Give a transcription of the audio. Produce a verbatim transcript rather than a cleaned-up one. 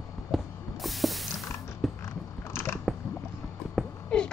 There's